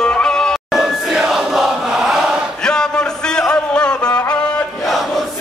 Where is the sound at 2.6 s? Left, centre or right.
Centre.